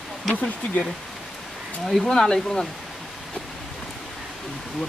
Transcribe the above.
दुसरी स्टिक घे रे. इकडून आला, इकडून आला.